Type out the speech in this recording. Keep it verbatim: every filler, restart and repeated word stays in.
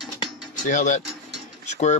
See how that square